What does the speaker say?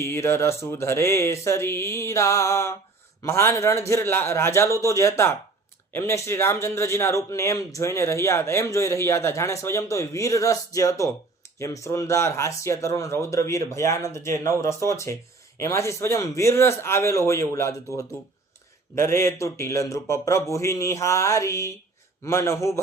રસુ ધરે શરીરા. મહાન રણધીર રાજા લોકો જે હતા એમને શ્રી રામચંદ્રજીના રૂપને એમ જોઈને રહ્યા હતા, એમ જોઈ રહ્યા હતા જાણે સ્વયં તો વીર રસ જે હતો, જેમ શૃંગાર, હાસ્ય, તરુણ, રૌદ્ર, વીર, ભયાનંદ જે નવ રસો છે એમાંથી સ્વયં વીર રસ આવેલો હોય એવું લાગતું હતું. ડરે તુટિલ નૃપ પ્રભુ નિહારી મનહુ.